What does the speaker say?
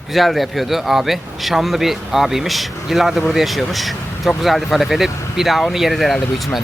Güzel de yapıyordu abi. Şamlı bir abiymiş. Yıllardır burada yaşıyormuş. Çok güzeldi falafeli. Bir daha onu yeriz herhalde büyük ihtimalle.